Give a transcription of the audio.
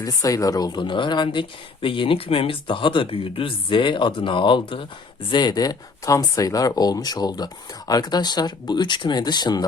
Sayılar olduğunu öğrendik ve yeni kümemiz daha da büyüdü. Z adını aldı. Z de tam sayılar olmuş oldu. Arkadaşlar, bu üç küme dışında